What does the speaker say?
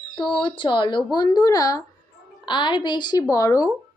তো চলো বন্ধুরা, আর বেশি বড়।